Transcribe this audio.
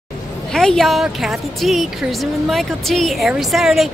Hey y'all, Kathy T, cruising with Michael T every Saturday.